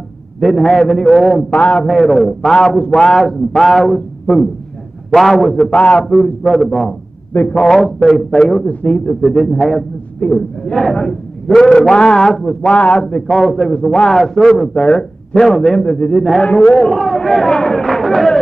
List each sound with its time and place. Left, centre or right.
0.4 s a man's voice: centre
1.5 s speech: left
1.9 s a man's voice: centre
2.5 s a man's voice: centre
5.6 s speech: left
6.0 s a man's voice: centre
8.4 s speech: centre
9.0 s a man's voice: centre
12.7 s speech: left
13.1 s a man's voice: centre
14.7 s a man's voice: left
15.4 s a man's voice: centre